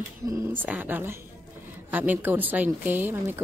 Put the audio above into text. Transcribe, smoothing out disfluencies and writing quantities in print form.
ស្អាតដល់ហើយអត់មានកូនស្រីនឹងគេមកមាន។